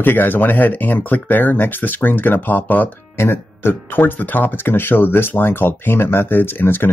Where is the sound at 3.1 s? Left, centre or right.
Left.